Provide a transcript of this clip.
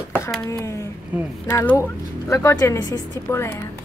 คาเง นารุแล้วก็เจเนซิส triple rare